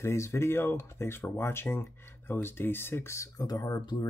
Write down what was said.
Today's video. Thanks for watching. That was day 6 of the Horror Blu.